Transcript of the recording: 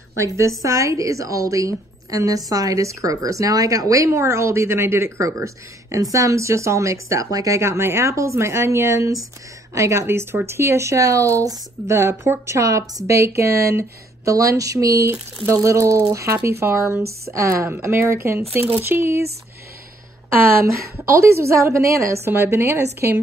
Like this side is Aldi and this side is Kroger's. Now I got way more at Aldi than I did at Kroger's, and some's just all mixed up. Like I got my apples, my onions, I got these tortilla shells, the pork chops, bacon, the lunch meat, the little Happy Farms American single cheese. Aldi's was out of bananas, so my bananas came